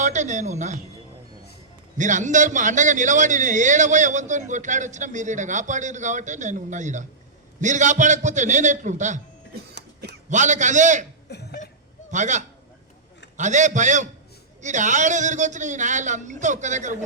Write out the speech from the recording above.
కాబట్టి నేనున్నా. మీరు అందరు మా అండగా నిలబడి నేను ఏడబోయి ఎవరితో కొట్లాడొచ్చినా మీరు ఈడ కాపాడారు కాబట్టి నేను ఉన్నా ఈడ. మీరు కాపాడకపోతే నేను ఎట్లుంటా? వాళ్ళకి అదే పగ, అదే భయం. ఈడ ఆడ తిరిగి వచ్చిన ఈ నాయలు అంతా ఒక్క దగ్గర.